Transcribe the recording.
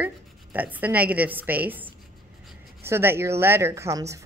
That's the negative space, so that your letter comes